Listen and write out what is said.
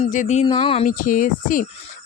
যে দি নাও, আমি খেয়ে এসেছি।